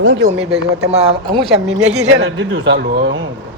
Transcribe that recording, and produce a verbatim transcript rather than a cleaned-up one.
હું કેવું મિતભાઈ, તમે શું છે, મેગી છે ને? દીધું ચાલુ હવે હું.